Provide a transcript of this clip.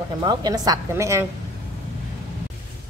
Rồi mốt cho nó sạch rồi mới ăn.